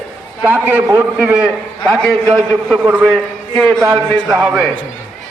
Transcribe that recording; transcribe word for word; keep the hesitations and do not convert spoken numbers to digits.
কাকে ভোট দিবে, কাকে জয়যুক্ত করবে, কে তার নেতা হবে।